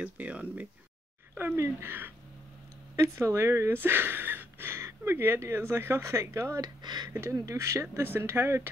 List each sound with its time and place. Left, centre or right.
0.0 s speech: centre
1.3 s speech: right
6.6 s speech: right
7.1 s speech: right